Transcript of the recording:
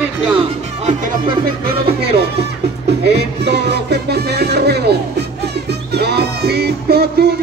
Ante la presencia de los vaqueros. En todos se pasean el ruedo. Capito.